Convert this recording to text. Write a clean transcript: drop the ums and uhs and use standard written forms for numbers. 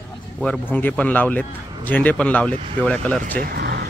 वर भोंगे पण लावलेत, झेंडे पण लावलेत पिवळ्या कलरचे.